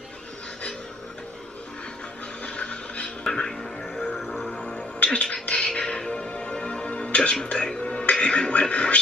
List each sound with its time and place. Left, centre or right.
2.4 s music: left
3.3 s music: centre
4.2 s music: centre
4.5 s music: left
7.4 s speech: left